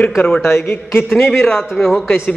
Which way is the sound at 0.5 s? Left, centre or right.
Left.